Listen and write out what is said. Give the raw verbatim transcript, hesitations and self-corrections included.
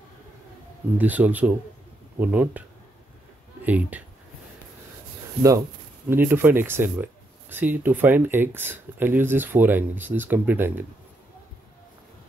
This also one oh eight. Now we need to find x and y. See, to find x, I'll use these four angles, this complete angle.